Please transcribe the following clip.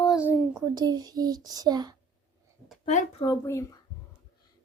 Розеньку, дивіться. Тепер пробуємо.